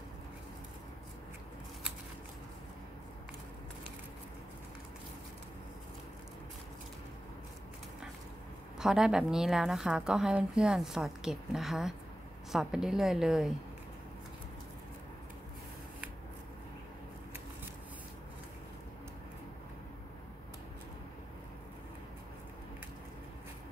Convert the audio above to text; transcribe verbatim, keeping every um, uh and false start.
พอได้แบบนี้แล้วนะคะก็ให้เพื่อนๆสอดเก็บนะคะ สอดไปเรื่อยๆเลย